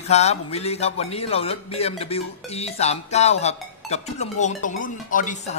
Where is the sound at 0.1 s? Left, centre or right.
Centre.